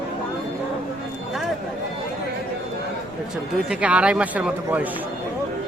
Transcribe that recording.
দেখছেন, 2 থেকে 2.5 মাসের মতো বয়স।